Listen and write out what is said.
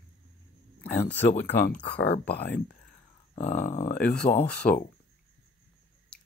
And silicon carbide is also